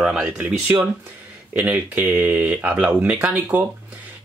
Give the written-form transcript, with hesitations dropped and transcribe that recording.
Programa de televisión en el que habla un mecánico.